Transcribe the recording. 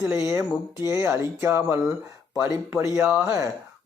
முக்தியை அளிக்காமல் படிப்படியாக.